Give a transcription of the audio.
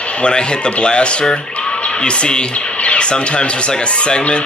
When I hit the blaster, you see sometimes there's like a segment.